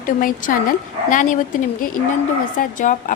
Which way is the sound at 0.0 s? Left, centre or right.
Left.